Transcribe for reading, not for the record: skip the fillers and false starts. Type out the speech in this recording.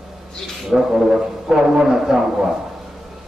Toza koloba Kikongo na ntango wana.